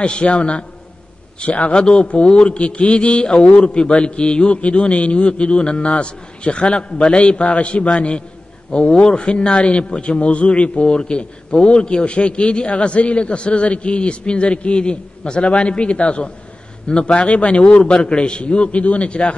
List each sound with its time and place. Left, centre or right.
0.0 s a man's voice: left